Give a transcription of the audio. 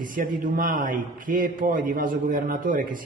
Sia di Dumai che poi di Vaso Governatore che si